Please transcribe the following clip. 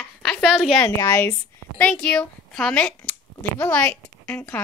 I failed again, guys. Thank you. Comment, leave a like, and comment.